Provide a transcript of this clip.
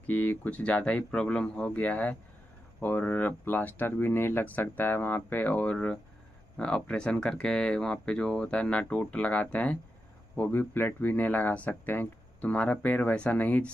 कि कुछ ज़्यादा ही प्रॉब्लम हो गया है और प्लास्टर भी नहीं लग सकता है वहाँ पे, और ऑपरेशन करके वहाँ पे जो होता है नट वट लगाते हैं वो भी प्लेट भी नहीं लगा सकते हैं। तुम्हारा पैर वैसा नहीं।